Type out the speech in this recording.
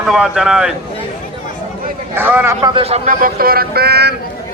ধন্যবাদ জানাই। এখন আপনাদের সামনে বক্তব্য রাখবেন।